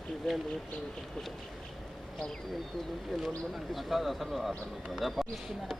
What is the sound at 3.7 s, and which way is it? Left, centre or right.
A man's voice, centre.